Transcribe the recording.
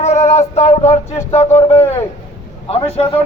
রাস্তায় ওঠার চেষ্টা করবে। আমি সেজন্য।